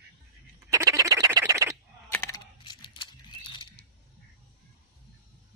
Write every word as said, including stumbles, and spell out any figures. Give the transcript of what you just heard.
(no speech)